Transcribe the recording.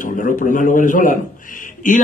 Resolver los problemas de los venezolanos. Y